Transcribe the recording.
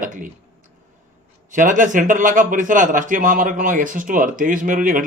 अडकली. शहरातल्या सेंट्रल नाका परिसरात राष्ट्रीय महामार्ग क्रमांक 61वर 23 मे रोजी घडलेल्या.